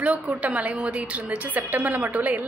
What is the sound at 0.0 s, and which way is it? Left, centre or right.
A woman's voice, right.